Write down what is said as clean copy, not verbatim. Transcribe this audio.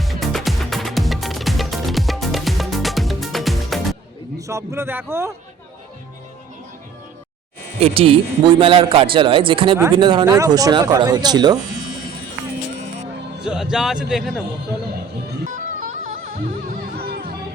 সবগুলো দেখো। এটি বইমেলার কার্যালয়, যেখানে বিভিন্ন ধরনের ঘোষণা করা হচ্ছিল। যা আছে দেখে নেবো, চলো।